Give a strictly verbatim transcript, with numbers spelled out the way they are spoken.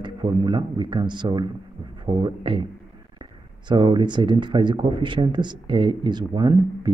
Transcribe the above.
Formula we can solve for a. So let's identify the coefficients. A is one, b.